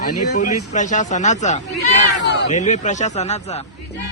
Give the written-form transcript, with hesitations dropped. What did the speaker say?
आणि पोलीस प्रशासनाचा, रेल्वे प्रशासनाचा.